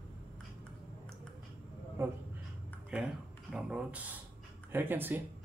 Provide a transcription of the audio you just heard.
Okay, downloads. Here you can see.